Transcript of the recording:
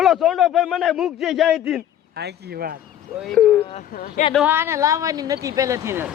ઓલો સોંડો ભાઈ મને મૂકજે જ્યાંથી. સાચી વાત. એ ડોહાને લાવવાની નથી પહેલેથી ને.